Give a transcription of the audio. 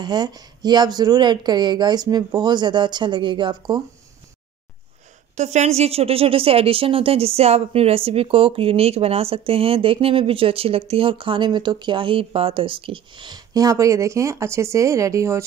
है, ये आप ज़रूर ऐड करिएगा, इसमें बहुत ज़्यादा अच्छा लगेगा आपको। तो फ्रेंड्स, ये छोटे छोटे से एडिशन होते हैं जिससे आप अपनी रेसिपी को यूनिक बना सकते हैं, देखने में भी जो अच्छी लगती है और खाने में तो क्या ही बात है उसकी। यहाँ पर ये देखें अच्छे से रेडी हो।